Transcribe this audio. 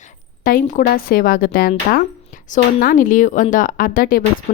Time ಕೂಡ save ಆಗುತ್ತೆ ಅಂತ. ಸೊ ನಾನಿಲ್ಲಿ ಒಂದು ಅರ್ಧ ಟೇಬಲ್ ಸ್ಪೂನ್.